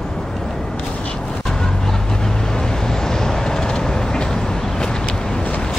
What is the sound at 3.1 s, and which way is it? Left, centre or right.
Vehicle, centre.